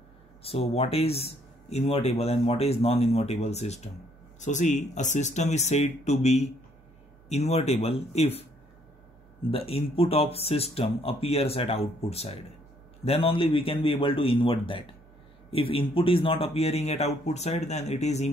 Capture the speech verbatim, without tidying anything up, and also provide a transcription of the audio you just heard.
So what is invertible and what is non-invertible system? So see, a system is said to be invertible if the input of system appears at output side. Then only we can be able to invert that. If input is not appearing at output side, then it is